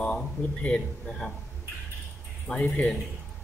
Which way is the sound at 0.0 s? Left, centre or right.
Left.